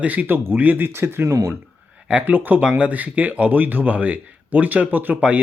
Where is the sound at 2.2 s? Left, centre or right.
Right.